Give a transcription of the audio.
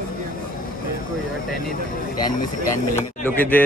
10 में से 10 मिलेंगे। Look at.